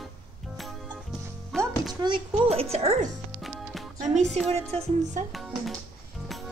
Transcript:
Look, it's really cool. It's Earth. Let me see what it says on the side.